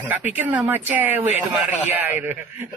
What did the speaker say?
Tak pikir nama cewek itu Maria gitu.